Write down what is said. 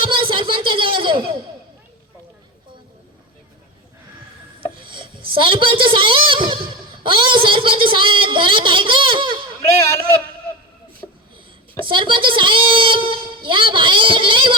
आपण सरपंच जवळ जाऊ. सरपंच साहेब, ओ सरपंच साहेब, घरात आहे का? रे, आलो. सरपंच साहेब, या बाहेर लई.